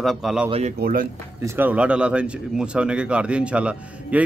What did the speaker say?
था, काला होगा। ये गोल्डन जिसका रोला डाला था मुझसे ने के काट दिया इंशाल्लाह। यही।